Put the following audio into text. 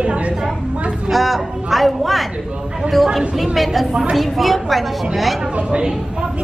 I want to implement a severe punishment.